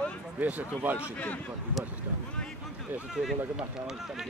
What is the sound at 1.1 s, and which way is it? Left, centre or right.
Speech, left.